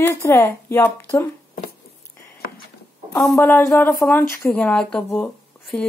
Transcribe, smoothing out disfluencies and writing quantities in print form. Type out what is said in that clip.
Filtre yaptım. Ambalajlarda falan çıkıyor genellikle bu.